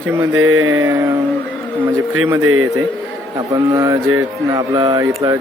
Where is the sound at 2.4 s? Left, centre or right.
Right.